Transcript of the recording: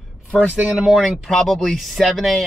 First thing in the morning, probably 7 a.m.